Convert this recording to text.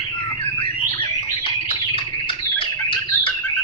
(no speech)